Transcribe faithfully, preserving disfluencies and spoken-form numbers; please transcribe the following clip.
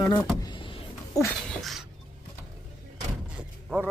ഉഫ്.